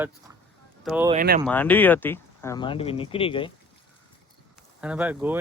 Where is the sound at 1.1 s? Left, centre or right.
Right.